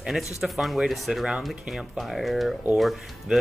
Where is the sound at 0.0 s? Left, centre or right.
Centre.